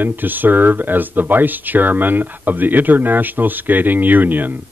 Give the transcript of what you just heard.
To serve as the vice chairman of the International Skating Union.